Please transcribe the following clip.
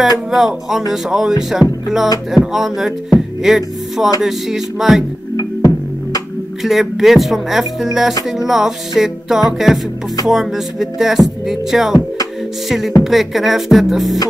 Very well, honest always I'm glad and honored. Here, Father sees mine. Clear bits from everlasting love. Sick talk, heavy performance with Destiny Child. Silly prick and have that a.